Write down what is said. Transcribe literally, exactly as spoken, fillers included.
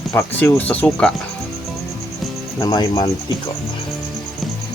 Paksiw sa suka na may mantiko.